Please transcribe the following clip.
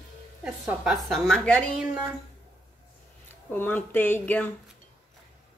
É só passar margarina ou manteiga.